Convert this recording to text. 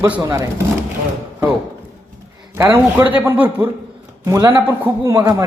बसवणार आहे. हो, कारण उकडते पण भरपूर, मुलांना पण खूप उमा.